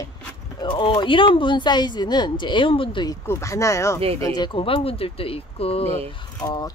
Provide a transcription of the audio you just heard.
이런 분 사이즈는 이제 애운분도 있고 많아요. 네네. 이제 공방분들도 있고 네.